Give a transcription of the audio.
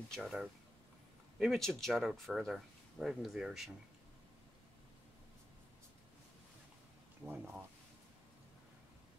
Jut out. Maybe it should jut out further, right into the ocean. Why not?